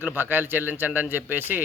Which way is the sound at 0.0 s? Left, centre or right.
Right.